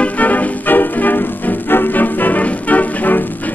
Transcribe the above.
(no speech)